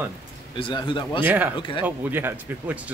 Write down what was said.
Is that who that was? Yeah. Okay. Oh, well, yeah, dude. It looks just